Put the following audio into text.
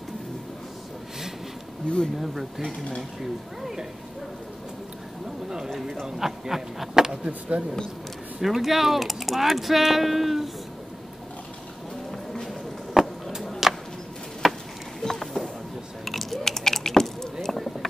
You would never have taken that cube. Okay. No, we don't game. I've been studying. Here we go. Boxes. I'm just saying.